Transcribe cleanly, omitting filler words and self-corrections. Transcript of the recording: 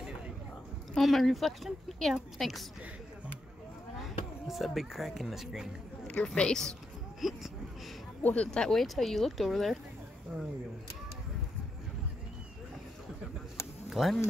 Oh, my reflection? Yeah, thanks. What's that big crack in the screen? Your face. Wasn't that way till you looked over there. Oh, yeah. Glenn.